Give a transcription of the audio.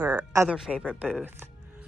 Her other favorite booth.